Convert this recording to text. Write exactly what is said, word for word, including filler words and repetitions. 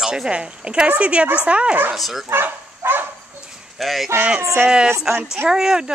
Yesterday. And can I see the other side? Yeah, certainly. Hey. And it says Ontario.